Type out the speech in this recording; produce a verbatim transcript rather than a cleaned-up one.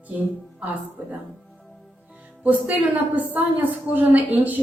Тінь Аспида. По стилю написання схожа на інші.